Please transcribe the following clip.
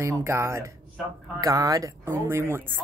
Blame God. God only wants